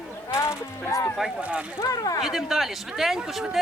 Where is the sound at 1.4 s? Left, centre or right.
Centre.